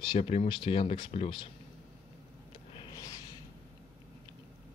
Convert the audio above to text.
Все преимущества Яндекс Плюс.